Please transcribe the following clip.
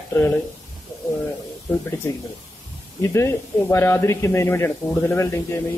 പിടിച്ചിരിക്കുന്നത്. ഇത് വരാതിരിക്കുന്നതിന് വേണ്ടിയാണ് കൂടുതൽ വെൽഡിങ് ചെയ്യുമ്പോൾ.